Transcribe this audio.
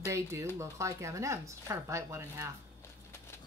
They do look like M&Ms. Try to bite one in half.